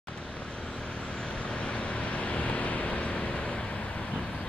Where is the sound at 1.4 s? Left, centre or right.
Left.